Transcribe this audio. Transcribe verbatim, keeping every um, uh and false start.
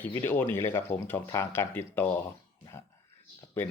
คลิปวิดีโอนี้เลยครับผมช่องทางการติดต่อนะฮะ เป็น